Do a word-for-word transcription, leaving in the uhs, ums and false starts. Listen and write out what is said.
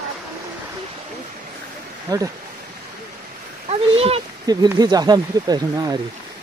हट, ये बिल्ली ज़्यादा मेरे पैर में आ रही।